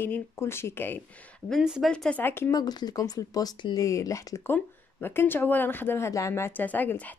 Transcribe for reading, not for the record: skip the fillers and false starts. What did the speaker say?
كلشي كاين. بالنسبة للتاسعه كما قلت لكم في ال post اللي لحت لكم، ما كنتش عواله نخدم هاد العام مع التاسعة، قلت.